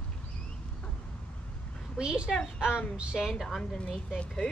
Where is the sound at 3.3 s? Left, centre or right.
Centre.